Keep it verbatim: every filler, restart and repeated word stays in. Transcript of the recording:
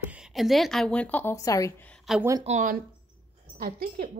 And then I went, oh, sorry. I went on, I think it